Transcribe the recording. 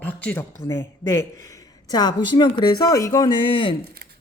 박쥐 덕분에. 네. 자, 보시면 그래서 이거는